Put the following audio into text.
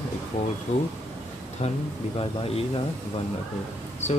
Equal to 10 divided by is 1. Okay, so.